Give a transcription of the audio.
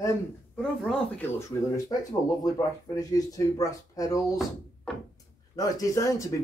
But overall, I think it looks really respectable. Lovely brass finishes, two brass pedals. Now, it's designed to be